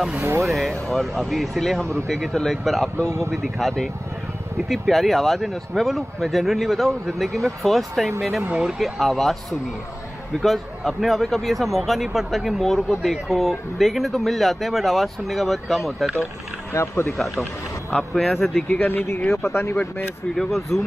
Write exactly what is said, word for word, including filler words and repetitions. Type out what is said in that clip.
मोर है और अभी इसीलिए हम रुके कि चलो एक बार आप लोगों को भी दिखा दें। इतनी प्यारी आवाज़ है ना उसकी। मैं बोलूँ, मैं जेन्युइनली बताऊँ, ज़िंदगी में फर्स्ट टाइम मैंने मोर के आवाज़ सुनी है। Because अपने वहाँ पे कभी ऐसा मौका नहीं पड़ता कि मोर को देखो, देखने तो मिल जाते हैं बट आवाज़ सुनने का बहुत कम होता है। तो मैं आपको दिखाता हूँ, आपको यहाँ से दिखेगा नहीं दिखेगा पता नहीं, बट मैं इस वीडियो को जूम।